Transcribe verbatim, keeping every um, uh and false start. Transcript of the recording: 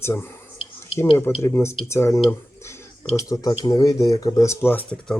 Хімія потрібна спеціальна. Просто так не вийде, як А Б С пластик там.